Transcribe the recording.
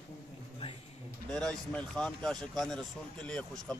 डेरा इस्माइल खान के आशिकान रसूल के लिए खुशखबरी।